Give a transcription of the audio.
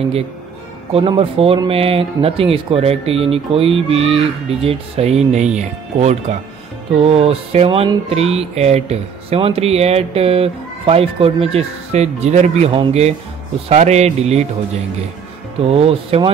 Code number 4 में nothing is correct, यानी कोई भी डिजिट सही नहीं है कोड का। तो 738 738 5 कोड में से जिधर भी होंगे वो सारे डिलीट हो जाएंगे। तो 7।